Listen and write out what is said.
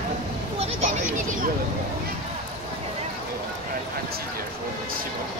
8月、9月的时候，按季节说，什么气温。